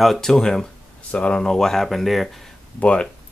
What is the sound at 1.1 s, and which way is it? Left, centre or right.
Speech, left.